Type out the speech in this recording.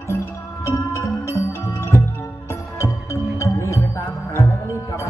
รีบไปตามหาแล้วก็รีบกลับมา